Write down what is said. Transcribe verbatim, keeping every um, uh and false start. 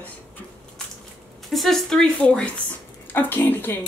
This is three-fourths of candy cane.